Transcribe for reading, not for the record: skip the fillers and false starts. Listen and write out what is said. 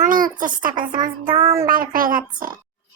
অনেক চেষ্টা করেছে, মানুষ দম বাইর হয়ে যাচ্ছে।